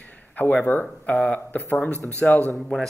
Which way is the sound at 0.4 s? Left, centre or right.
Left.